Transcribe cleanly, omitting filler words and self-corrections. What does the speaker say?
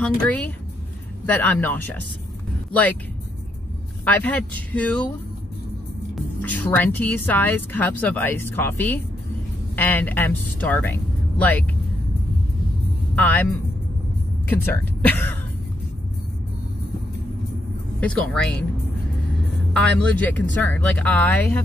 Hungry that I'm nauseous. Like, I've had two Trenti size cups of iced coffee and am starving. Like, I'm concerned. It's gonna rain. I'm legit concerned. Like, I have